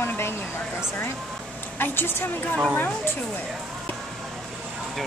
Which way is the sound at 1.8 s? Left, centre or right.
Left.